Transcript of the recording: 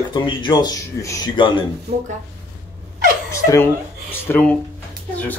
Jak Tommy Jones ściganym. Muka. Pstrą, pstrą.